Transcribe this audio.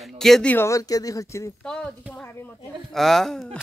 ¿Quién dijo? A ver, ¿quién dijo el chiripo? Todos dijimos al mismo tiempo. Ah.